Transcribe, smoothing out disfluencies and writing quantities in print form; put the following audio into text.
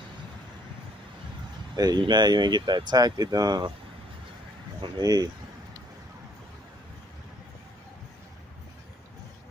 Hey, you mad you ain't get that tactic done. On me.